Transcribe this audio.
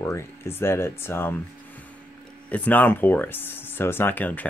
Is that it's non-porous, so it's not going to trap.